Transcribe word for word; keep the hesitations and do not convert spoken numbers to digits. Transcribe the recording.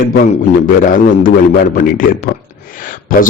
இருப்பாங்க. கொஞ்சம் பேராவது வந்து வழிபாடு பண்ணிகிட்டே இருப்பாங்க. பசு.